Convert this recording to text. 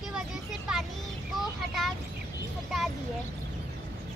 की वजह से पानी को हटा दिए।